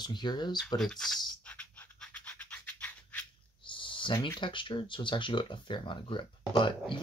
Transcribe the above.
Here is, but it's semi-textured, so it's actually got a fair amount of grip. But even